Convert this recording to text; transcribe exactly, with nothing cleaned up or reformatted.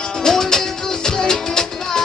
Um lindo centenário.